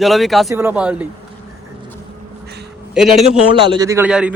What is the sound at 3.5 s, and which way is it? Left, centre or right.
Speech, centre.